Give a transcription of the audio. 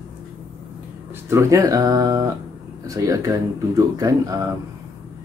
Seterusnya, saya akan tunjukkan.